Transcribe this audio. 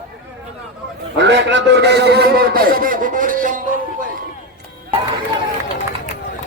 एकनाथ दोरगे 100 रुपये. 100 रुपये.